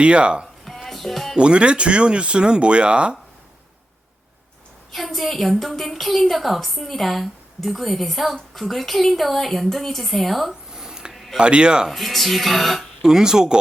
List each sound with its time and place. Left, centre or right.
0.0 s speech: right
0.9 s music: centre
1.4 s speech: right
4.9 s a woman's voice: centre
10.7 s a sound: centre
11.1 s a sound: centre
11.3 s speech: centre
11.9 s a woman's voice: centre
13.0 s speech: centre